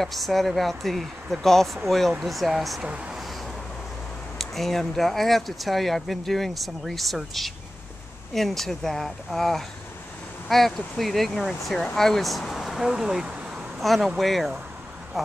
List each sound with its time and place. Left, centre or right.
0.0 s speech: centre
2.8 s speech: centre
4.4 s speech: centre
13.7 s speech: centre